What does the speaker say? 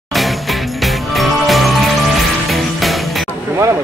Gimana, Mas?